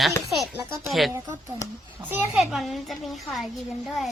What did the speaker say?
Secret แล้วก็ตัวนี้แล้วก็ตัวนี้ Secret มันจะมีขายืนด้วย